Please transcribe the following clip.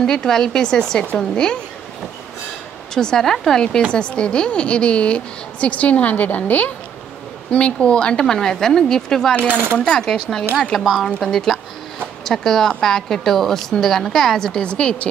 12 pieces set ఉంది చూసారా, 12 pieces ఇది 1600 అండి. మీకు అంటే మనం ఏదైనా గిఫ్ట్ ఇవ్వాలి అనుకుంటే అకేషనల్గా అట్లా బాగుంటుంది. ఇట్లా చక్కగా ప్యాకెట్ వస్తుంది కనుక యాజ్ it ఈస్గా ఇచ్చి.